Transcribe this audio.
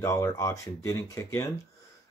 option didn't kick in.